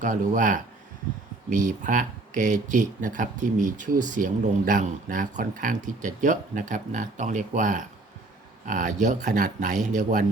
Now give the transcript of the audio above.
ก็หรือว่า มีพระเกจินะครับที่มีชื่อเสียงโด่งดังนะค่อนข้างที่จะเยอะนะครับนะต้องเรียกว่า เยอะขนาดไหนเรียกว่า